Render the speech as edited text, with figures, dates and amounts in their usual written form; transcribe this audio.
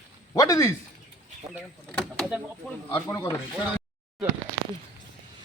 What is this? আর কোনো কথা নেই।